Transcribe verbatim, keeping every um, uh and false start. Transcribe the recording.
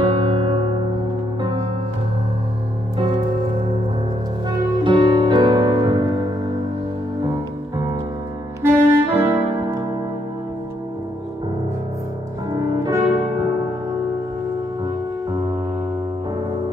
(no speech)